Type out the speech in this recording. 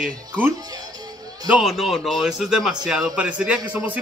¿Kun? No, no, no, eso es demasiado. Parecería que somos